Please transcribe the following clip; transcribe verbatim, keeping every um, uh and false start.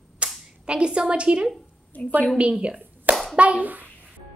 Thank you so much, Hiral, for Thank you. Being here. Bye.